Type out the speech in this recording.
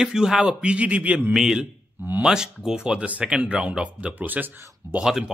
If you have a PGDBA male, must go for the second round of the process. बहुत